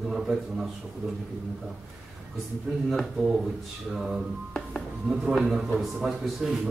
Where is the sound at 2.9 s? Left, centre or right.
Centre.